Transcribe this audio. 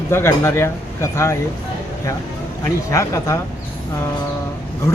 सुद्धा घडणाऱ्या कथा आहेत ह्या आणि ह्या कथा घडू.